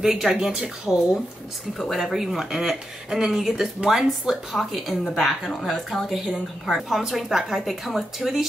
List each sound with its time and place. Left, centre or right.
0.0 s speech: centre
1.8 s speech: centre